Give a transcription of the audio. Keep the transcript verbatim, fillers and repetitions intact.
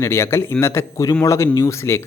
നെടിയാക്കൽ. ഇന്നത്തെ കുരുമുളക് ന്യൂസിലേക്ക്.